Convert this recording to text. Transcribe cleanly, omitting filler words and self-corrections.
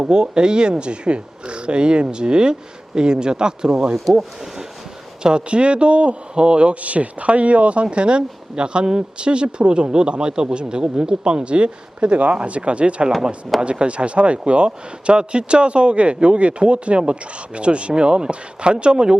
AMG 휠, AMG가 딱 들어가 있고, 자, 뒤에도 역시 타이어 상태는 약 한 70% 정도 남아있다고 보시면 되고, 문콕 방지 패드가 아직까지 잘 남아있습니다. 아직까지 잘 살아있고요. 자, 뒷좌석에 여기 도어 트림 한번 쫙 비춰주시면, 단점은.